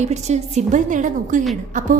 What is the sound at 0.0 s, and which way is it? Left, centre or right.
A woman's voice, right.